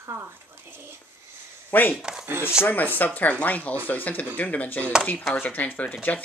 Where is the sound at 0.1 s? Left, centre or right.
Right.